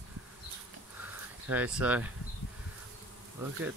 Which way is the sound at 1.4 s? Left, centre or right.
Centre.